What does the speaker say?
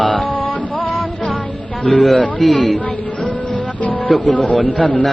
เรือที่ เจ้าคุณพหลท่าน